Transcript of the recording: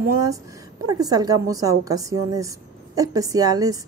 Cómodas para que salgamos a ocasiones especiales.